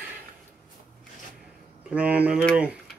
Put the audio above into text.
Put on my little